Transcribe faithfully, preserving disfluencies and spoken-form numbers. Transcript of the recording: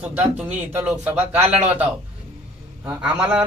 सुद्धा तुम्ही इथं लोकसभा का लढवत आहोत? हं, आम्हाला.